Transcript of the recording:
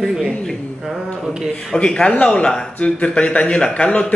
Free. Free. Ah, okey. Okey, kalau lah tertanya-tanya lah, kalau.